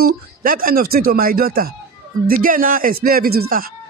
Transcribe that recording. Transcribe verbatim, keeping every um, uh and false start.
That kind of thing to my daughter. The girl now explain everything. Ah.